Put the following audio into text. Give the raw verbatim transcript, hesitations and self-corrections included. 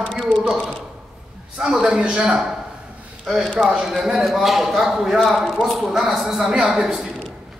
Bio doktor. Samo da mi je žena, e, kaže da je mene babo tako, ja bi postao danas, ne znam ni ja gdje bi stigao.